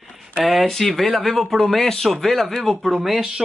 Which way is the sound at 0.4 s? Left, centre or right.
Centre.